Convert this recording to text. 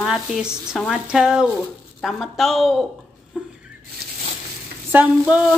Kamatis, tomato, tomato, sambo.